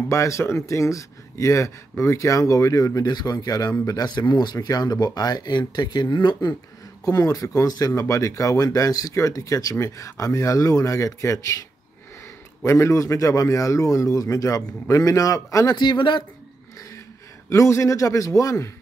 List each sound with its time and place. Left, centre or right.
0.1 s a man's voice: left
7.1 s a man's voice: left
7.6 s a man's voice: left
12.6 s a man's voice: left
17.5 s a man's voice: left